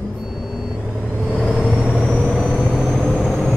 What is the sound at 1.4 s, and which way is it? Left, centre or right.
Vehicle, centre.